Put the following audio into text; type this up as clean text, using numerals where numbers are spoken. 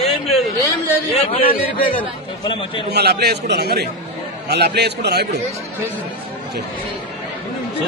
ఏం లేదు. ఇప్పుడు మళ్ళీ అప్లై చేసుకుంటారా మరి? మళ్ళీ అప్లై చేసుకుంటారా ఇప్పుడు?